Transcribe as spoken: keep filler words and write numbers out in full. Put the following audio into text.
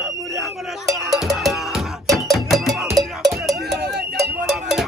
Muri akona.